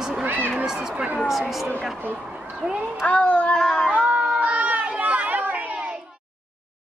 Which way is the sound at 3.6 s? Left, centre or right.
Centre.